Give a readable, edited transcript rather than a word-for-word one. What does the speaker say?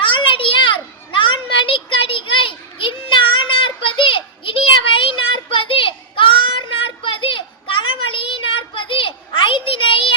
Naladiyar Nanmanikkadigai Inna 40 Iniyavai 40 car 40 Kalavazhi 40 Ainthinai.